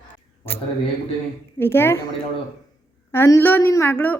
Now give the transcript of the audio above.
ಒಂಥರ ರೇಗ್ಬಿಟ್ಟಿನಿ. ಈಗ? ಮಾಡಿಲ್ಲ ಅವಳು. ಅಂದ್ಲು ನಿನ್ನ ಮಗಳು.